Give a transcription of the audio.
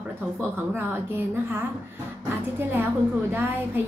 ประถม 4 ของเรา again นะคะ อาทิตย์ที่แล้วคุณครูได้พ